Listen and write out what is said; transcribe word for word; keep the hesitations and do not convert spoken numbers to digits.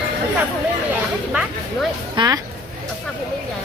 ข้าวผู้ไม่ใหญ่ห้าสิบบาทน้อย ฮะ ข้าวผู้ไม่ใหญ่